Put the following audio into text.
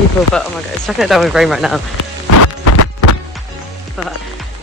People, but oh my god, it's chucking it down with rain right now. But